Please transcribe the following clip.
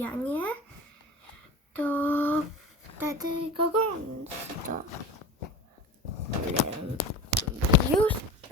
Nie, to wtedy gorąco to już.